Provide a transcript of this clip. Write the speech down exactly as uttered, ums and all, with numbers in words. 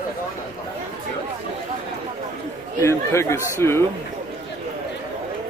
And Peggy Sue.